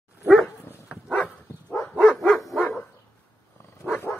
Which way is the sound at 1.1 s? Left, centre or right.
Left.